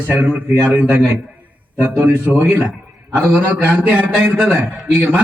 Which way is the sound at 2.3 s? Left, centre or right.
Centre.